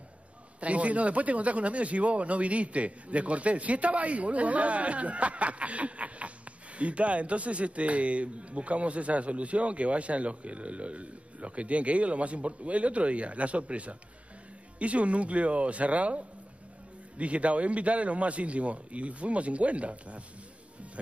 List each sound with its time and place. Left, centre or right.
0.6 s speech: right